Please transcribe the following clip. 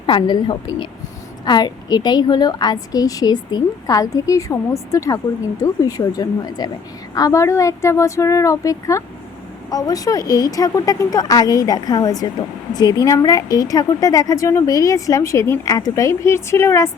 প্যান্ডেল হপিংয়ে। আর এটাই হলো আজকেই শেষ দিন, কাল থেকেই সমস্ত ঠাকুর কিন্তু বিসর্জন হয়ে যাবে। আবারও একটা বছরের অপেক্ষা। অবশ্য এই ঠাকুরটা কিন্তু আগেই দেখা হয়ে যেত। যেদিন আমরা এই ঠাকুরটা দেখার জন্য বেরিয়েছিলাম সেদিন এতটাই ভিড় ছিল রাস্তায়।